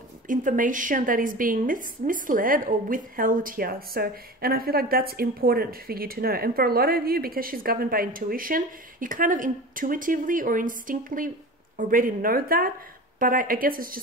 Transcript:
Information that is being misled or withheld here. So, and I feel like that's important for you to know. And for a lot of you, because she's governed by intuition, you kind of intuitively or instinctively already know that. But I guess it's just